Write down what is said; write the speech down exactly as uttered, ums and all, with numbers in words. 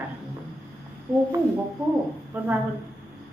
ปู่ภูมิกกโพธิ์เพิ่นว่าเพิ่น